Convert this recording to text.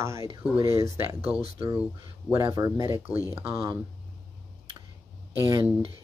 Who it is that goes through whatever medically. And